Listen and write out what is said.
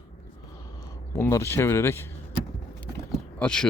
Bunları çevirerek açıyoruz.